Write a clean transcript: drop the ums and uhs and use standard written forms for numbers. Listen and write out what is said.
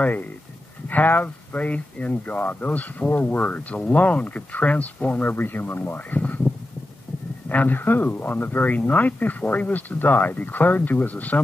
Have faith in God. Those four words alone could transform every human life. And who, on the very night before he was to die, declared to his assembly